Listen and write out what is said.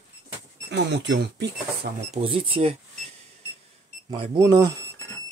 Mă mut eu un pic să am o poziție mai bună.